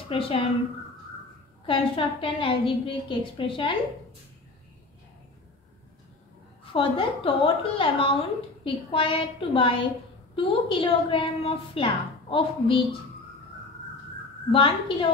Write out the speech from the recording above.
Expression. Construct an algebraic expression for the total amount required to buy 2 kg of flour, of which 1 kg.